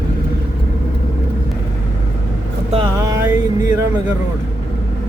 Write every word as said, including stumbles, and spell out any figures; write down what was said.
आता हा आहे इंदिरानगर रोड.